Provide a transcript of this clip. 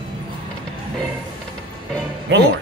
One more.